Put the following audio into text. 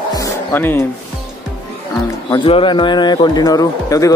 अनि हजुरहरूलाई नयाँ नयाँ कन्टेन्टहरू ल्याउँदै।